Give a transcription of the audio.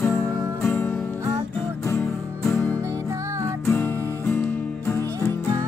(no speech)